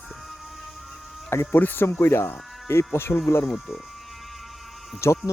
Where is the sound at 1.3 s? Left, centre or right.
Left.